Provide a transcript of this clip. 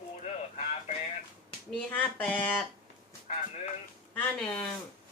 คู่เด้อ 58 มี 58 51 51